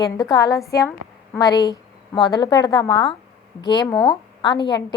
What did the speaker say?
ఎందుకు ఆలస్యం, మరి మొదలు పెడదామా గేము అని అంటే.